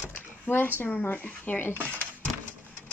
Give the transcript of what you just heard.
Where's the remote? Here it is.